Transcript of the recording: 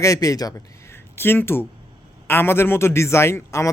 পেয়ে যাবেন। কিন্তু আমাদের মতো ডিজাইন, আমাদের।